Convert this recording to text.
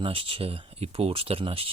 14,5, 14.